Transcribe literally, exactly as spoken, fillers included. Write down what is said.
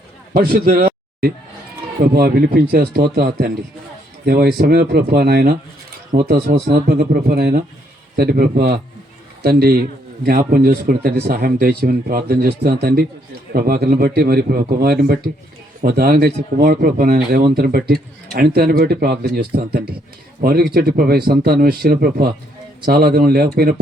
పరిశుద్ధ ప్రభా వినిపించే స్తోత్ర తండ్రి. దేవా, ఈ సమయంలో ప్రభా నాయన, నూతన సంవత్సరం సందర్భంగా ప్రభా నాయన, తండ్రి ప్రభా, తండ్రి జ్ఞాపకం చేసుకుని తండ్రి సహాయం దయచేయమని ప్రార్థన చేస్తున్నాను తండ్రి. ప్రభాకర్ని బట్టి, మరి ప్రభా కుమారుని బట్టి, ఓ దానంగా ఇచ్చిన కుమారుడు ప్రభా నాయన రేవంతుని బట్టి, అనితాన్ని బట్టి ప్రార్థన చేస్తున్నాను తండ్రి. వారికి చెట్టు ప్రభా, ఈ సంతానం విషయంలో ప్రభా చాలా దినం లేకపోయినా.